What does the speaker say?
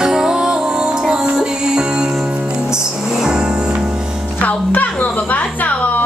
好棒哦，爸爸照哦。